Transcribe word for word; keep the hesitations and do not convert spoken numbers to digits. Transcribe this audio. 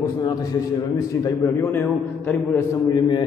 Posledná ještě velmistření, tady bude Lyoneum, tady bude samozřejmě.